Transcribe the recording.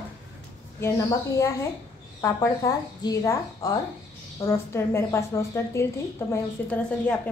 ये नमक लिया है, पापड़ खार, जीरा और रोस्टेड, मेरे पास रोस्टेड तिल थी तो मैं उसी तरह से लिया। आपके।